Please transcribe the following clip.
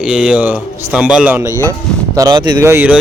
ఈ స్తంభాల్లో ఉన్నాయి. తర్వాత ఇదిగో ఈరోజు.